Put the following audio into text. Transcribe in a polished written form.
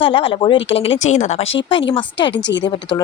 അല്ല, വല്ലപ്പോഴും ഒരിക്കലെങ്കിലും ചെയ്യുന്നതാണ്. പക്ഷേ ഇപ്പോൾ എനിക്ക് മസ്റ്റായിട്ടും ചെയ്തേ പറ്റത്തുള്ളൂ.